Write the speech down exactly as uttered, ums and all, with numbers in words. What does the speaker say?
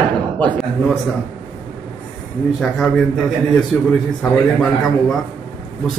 नमस्कार, मी शाखा अभियंता श्री एस यू कुरेशी, सार्वजनिक बांधकाम विभाग.